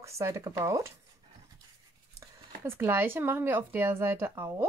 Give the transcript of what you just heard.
Seite gebaut. Das gleiche machen wir auf der Seite auch.